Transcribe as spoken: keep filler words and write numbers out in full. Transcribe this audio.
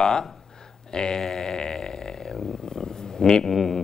Eh, mi,